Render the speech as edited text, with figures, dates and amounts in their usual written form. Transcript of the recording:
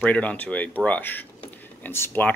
Sprayed it onto a brush and splotched.